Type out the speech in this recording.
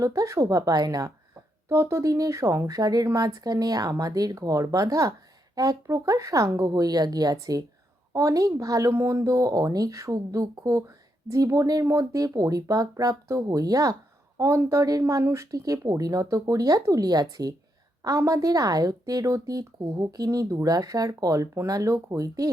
শোভা পায় না। ততদিনে সংসারের মাঝখানে আমাদের ঘর বাঁধা এক প্রকার সাঙ্গ হইয়া গিয়াছে। অনেক ভালো মন্দ, অনেক সুখ দুঃখ জীবনের মধ্যে পরিপাকপ্রাপ্ত হইয়া অন্তরের মানুষটিকে পরিণত করিয়া তুলিয়াছে। আমাদের আয়ত্তের অতীত কুহুকিনী দুরাশার কল্পনালোক হইতে।